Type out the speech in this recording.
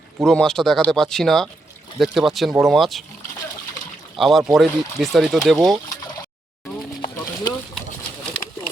পুরো মাছটা দেখাতে পাচ্ছি না, দেখতে পাচ্ছেন বড় মাছ। আবার পরে বিস্তারিত দেব।